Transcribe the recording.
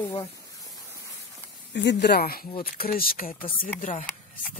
Ведра. Вот крышка это с ведра.